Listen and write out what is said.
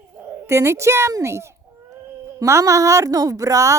Ти нечемний. Мама гарно вбрала.